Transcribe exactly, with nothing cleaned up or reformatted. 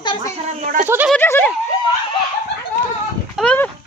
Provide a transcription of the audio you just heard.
সোজা সোজা সোজা।